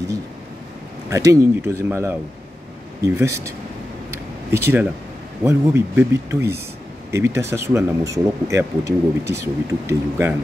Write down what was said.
Ate nyingi tozimalaawo, invest. Ekirala, waliwo bi baby toys ebitasasula na musolo ku airport ng'obitise obitutte e Uganda.